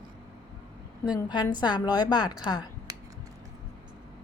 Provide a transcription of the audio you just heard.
1,300 บาทค่ะ